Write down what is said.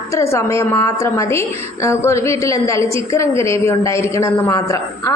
അത്ര സമയം മാത്രം മതി. വീട്ടിലെന്തായാലും ചിക്കൻ ഗ്രേവി ഉണ്ടായിരിക്കണമെന്ന് മാത്രം.